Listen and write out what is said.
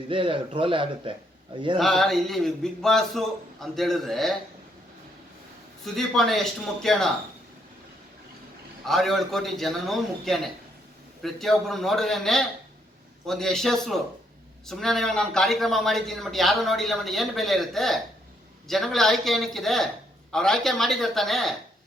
ಇದೇ ಟ್ರೋಲೇ ಆಗುತ್ತೆ. ಏನು? ಸರ್, ಇಲ್ಲಿ ಬಿಗ್ ಬಾಸು ಅಂತ ಹೇಳಿದ್ರೆ ಸುದೀಪಣ್ಣ ಎಷ್ಟು ಮುಖ್ಯ ಅಣ್ಣ, 6-7 ಕೋಟಿ ಜನನೂ ಮುಖ್ಯನೇ. ಪ್ರತಿಯೊಬ್ಬರು ನೋಡಿದ್ರೇನೆ ಒಂದು ಯಶಸ್ಸು. ಸುಮ್ಮನೆ ನಾನು ಕಾರ್ಯಕ್ರಮ ಮಾಡಿದ್ದೀನಿ, ಬಟ್ ಯಾರು ನೋಡಿಲ್ಲ, ಮತ್ತೆ ಏನು ಬೆಲೆ ಇರುತ್ತೆ? ಜನಗಳ ಆಯ್ಕೆ ಏನಕ್ಕಿದೆ? ಅವ್ರ ಆಯ್ಕೆ ಮಾಡಿದಿರ್ತಾನೆ.